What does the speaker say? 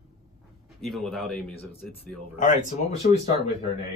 Even without Amy's, it's the over. All right, so what should we start with here, Nate?